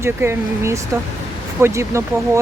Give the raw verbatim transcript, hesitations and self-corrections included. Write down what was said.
Будь-яке місто в подібну погоду.